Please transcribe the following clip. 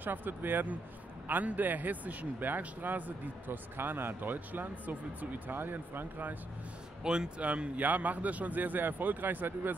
Bewirtschaftet werden an der hessischen Bergstraße, die Toskana Deutschlands, so viel zu Italien, Frankreich. Und ja, machen das schon sehr, sehr erfolgreich seit über